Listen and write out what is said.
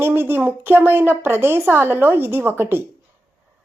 8 ముఖ్యమైన ప్రదేశాలలో ఇది ఒకటి.